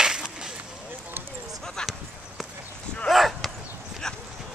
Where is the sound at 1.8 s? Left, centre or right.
Centre.